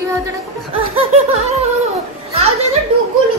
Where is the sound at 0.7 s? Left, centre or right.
Centre.